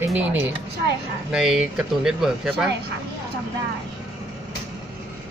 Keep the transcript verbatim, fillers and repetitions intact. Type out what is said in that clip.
ไอ้นี่นี่ ใช่ค่ะ ใน Cartoon Network ใช่ปะ ใช่ค่ะจำได้